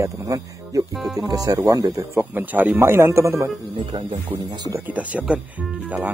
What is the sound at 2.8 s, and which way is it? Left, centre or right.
Speech, right.